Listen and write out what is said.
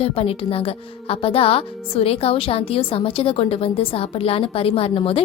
பண்ணிட்டு இருந்தாங்க. அப்பதான் சுரேகாவும் சாந்தியும் சமைச்சதை கொண்டு வந்து சாப்பிடலான்னு பரிமாறின போது.